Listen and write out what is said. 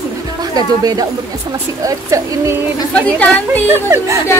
Ah, gak jauh beda umurnya sama si Ece ini. Masih cantik, masih muda.